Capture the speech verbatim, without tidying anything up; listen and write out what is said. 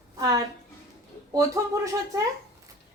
আর প্রথম পুরুষ হচ্ছে।